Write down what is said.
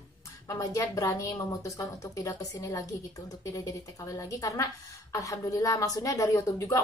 Mama Jihad berani memutuskan untuk tidak kesini lagi gitu, untuk tidak jadi TKW lagi, karena alhamdulillah maksudnya dari YouTube juga.